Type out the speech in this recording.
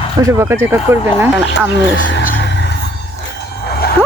ওসব বকাঝকা করবে না, কারণ আমি এসেছি।